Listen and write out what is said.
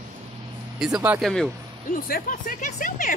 E se eu falar que é meu? Eu não sei, pode ser que é seu mesmo.